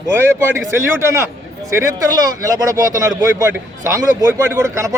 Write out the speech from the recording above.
బోయపాటికి salute అన్న, చరిత్రలో నిలబడబోతున్నాడు బోయపాటి. సాంగ్లో బోయపాటి కూడా కనప.